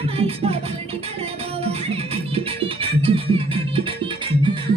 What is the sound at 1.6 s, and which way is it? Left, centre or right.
Music, right.